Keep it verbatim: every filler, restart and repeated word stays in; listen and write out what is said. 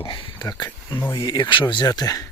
Так, ну і якщо взяти.